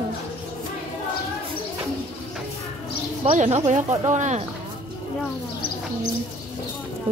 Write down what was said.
Bó giờ nó phải có đô nè.